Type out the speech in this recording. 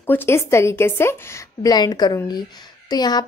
कुछ इस तरीके से ब्लेंड करूँगी। तो यहाँ।